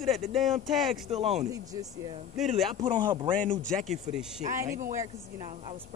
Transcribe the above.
At that, the damn tag still on it. He just, yeah. Literally, I put on her brand new jacket for this shit. I ain't even wear it because, you know, I was.